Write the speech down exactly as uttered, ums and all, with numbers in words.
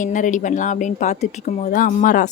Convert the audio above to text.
என்ன ரெடி பண்ணலாம் அப்படின்னு பார்த்துட்டு இருக்கும்போது தான் அம்மா ரசம்.